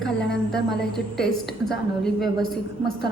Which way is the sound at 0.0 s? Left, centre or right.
Centre.